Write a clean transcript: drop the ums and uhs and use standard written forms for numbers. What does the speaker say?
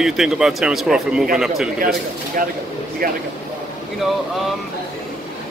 You think about Terence Crawford moving up to the division? We gotta go. We gotta go. You know,